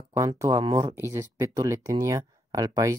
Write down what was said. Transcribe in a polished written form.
Cuánto amor y respeto le tenía al país.